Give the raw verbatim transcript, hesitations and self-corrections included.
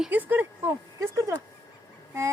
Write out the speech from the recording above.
Kiss கொடு, போ, kiss கொடுத்துரு.